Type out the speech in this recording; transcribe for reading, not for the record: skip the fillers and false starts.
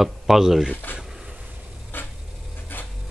Пазарджик.